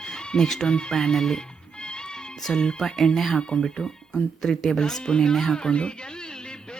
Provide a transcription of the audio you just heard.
Next ಒಂದು ಪ್ಯಾನಲ್ಲಿ ಸ್ವಲ್ಪ ಎಣ್ಣೆ ಹಾಕ್ಕೊಂಡ್ಬಿಟ್ಟು, ಒಂದು 3 ಟೇಬಲ್ ಸ್ಪೂನ್ ಎಣ್ಣೆ ಹಾಕ್ಕೊಂಡು.